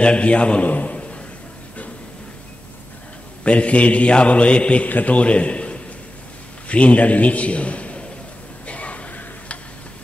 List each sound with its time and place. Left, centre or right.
0.0 s a man's voice: left
3.4 s a man's voice: left
4.8 s a man's voice: left
5.1 s a man's voice: left
8.6 s a sound: left